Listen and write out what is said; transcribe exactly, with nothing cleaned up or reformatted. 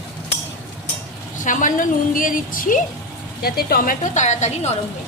সামান্য নুন দিয়ে দিচ্ছি যাতে টমেটো তাড়াতাড়ি নরম হয়ে।